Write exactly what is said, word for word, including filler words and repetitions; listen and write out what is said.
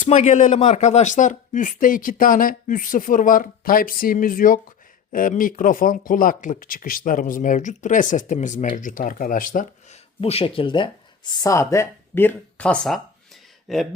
Kısma gelelim arkadaşlar. Üstte iki tane üç sıfır var. Type-C'miz yok. E, mikrofon, kulaklık çıkışlarımız mevcut. Resetimiz mevcut arkadaşlar. Bu şekilde sade bir kasa. E,